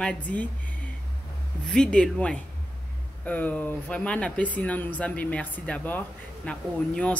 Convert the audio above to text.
Dit Vue de Loin. Vraiment napesi nanu Nzambe merci d'abord na oyo nyonso.